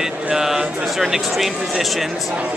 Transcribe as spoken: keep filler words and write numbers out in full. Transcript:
Uh, to certain extreme positions.